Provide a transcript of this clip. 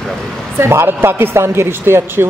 भारत पाकिस्तान के रिश्ते अच्छे।